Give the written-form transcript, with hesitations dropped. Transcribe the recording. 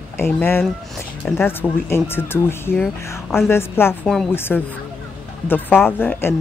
Amen. And that's what we aim to do here on this platform. We serve the Father and